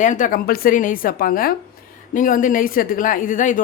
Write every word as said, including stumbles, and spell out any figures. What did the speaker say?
கல்யாணத்தில் கம்பல்சரி நெய் சேர்ப்பாங்க. நீங்கள் வந்து நெய் சேர்த்துக்கலாம். இதுதான் இதோட.